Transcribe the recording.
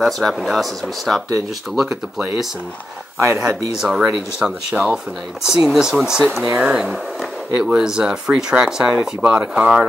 That's what happened to us, is we stopped in just to look at the place, and I had had these already just on the shelf, and I had seen this one sitting there, and it was free TracTime if you bought a car, and